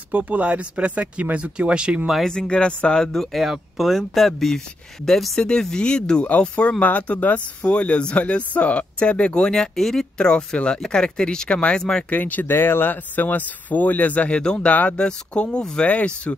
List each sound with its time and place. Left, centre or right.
0.1 s speech: right
2.2 s speech: centre
3.3 s speech: centre
10.1 s speech: centre
12.1 s speech: left
12.5 s speech: left
14.4 s speech: centre
14.7 s speech: left
15.0 s speech: left